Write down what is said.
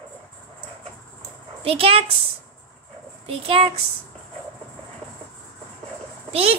Pickaxe. Pickaxe.